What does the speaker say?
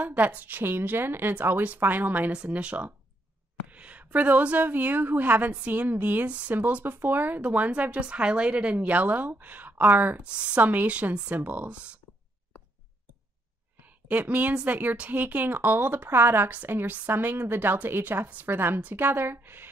That's change in, and it's always final minus initial. For those of you who haven't seen these symbols before, the ones I've just highlighted in yellow are summation symbols. It means that you're taking all the products and you're summing the delta HFs for them together.